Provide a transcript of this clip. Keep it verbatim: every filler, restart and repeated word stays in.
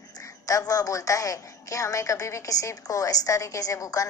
तब वह बोलता है कि हमें कभी भी किसी को इस तरीके से भूखा।